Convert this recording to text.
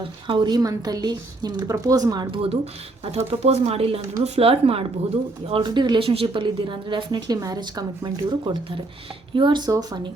ಅವ್ರು ಈ ಮಂತಲ್ಲಿ ನಿಮಗೆ ಪ್ರಪೋಸ್ ಮಾಡ್ಬೋದು, ಅಥವಾ ಪ್ರಪೋಸ್ ಮಾಡಿಲ್ಲ ಅಂದ್ರೂ ಫ್ಲರ್ಟ್ ಮಾಡಬಹುದು. ಆಲ್ರೆಡಿ ರಿಲೇಷನ್ಶಿಪ್ಪಲ್ಲಿ ಇದ್ದೀರಾ ಅಂದರೆ definitely marriage commitment ಇವರು ಕೊಡ್ತಾರೆ. You are so funny.